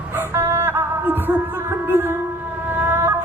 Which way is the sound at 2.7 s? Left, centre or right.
Right.